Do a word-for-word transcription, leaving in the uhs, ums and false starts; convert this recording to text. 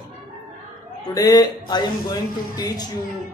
Today I am going to teach you.